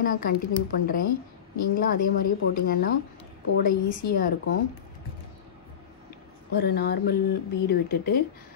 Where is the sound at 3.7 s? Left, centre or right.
Left.